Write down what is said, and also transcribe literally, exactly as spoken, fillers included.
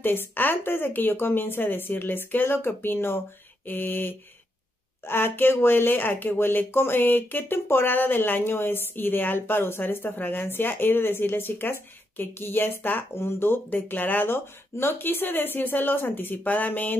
Antes, antes de que yo comience a decirles qué es lo que opino, eh, a qué huele, a qué huele, cómo, eh, qué temporada del año es ideal para usar esta fragancia, he de decirles, chicas, que aquí ya está un dupe declarado. No quise decírselos anticipadamente.